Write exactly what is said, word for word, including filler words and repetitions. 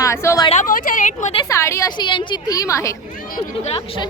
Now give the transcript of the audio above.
हा, सो वडापावच्या रेटमध्ये साडी अशी यांची थीम आहे. रुद्राक्ष.